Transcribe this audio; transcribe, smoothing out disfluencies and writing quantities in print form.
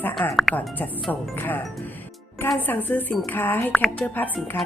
สะอาดก่อนจัดส่งค่ะ การสั่งซื้อสินค้าให้capture ภาพสินค้า